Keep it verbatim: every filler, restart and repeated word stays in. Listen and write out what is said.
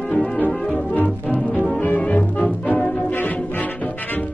(no speech)